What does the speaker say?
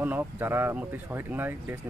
No jara mwtwi sohid wngnai desh ni.